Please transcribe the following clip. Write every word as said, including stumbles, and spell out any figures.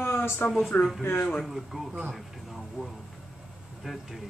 Uh, stumble through. Yeah, If there is it worked. still a god Oh. left in our world, that day.